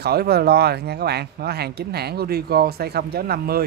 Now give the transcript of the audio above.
Khỏi lo nha các bạn. Nó hàng chính hãng của Ricoh size 0.50.